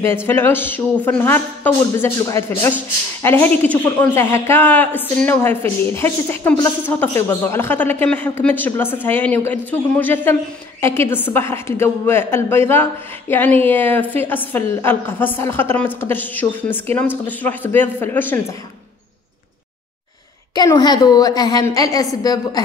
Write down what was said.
في العش، وفي النهار تطول بزاف القعاد في العش. على هذه كي تشوفوا الأنثى هكا استنوها في الليل حتى تحكم بلاصتها وطفيو بالضوء، على خاطر لكان ما حكمتش بلاصتها يعني وقعدت فوق المجثم أكيد الصباح راح تلقاو البيضة يعني في أسفل القفص، على خاطر ما تقدرش تشوف مسكينه، ما تقدرش تروح تبيض في العش نتاعها. كانوا هذو اهم الأسباب.